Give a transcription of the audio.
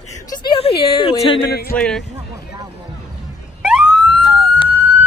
Just be over here 10 minutes later.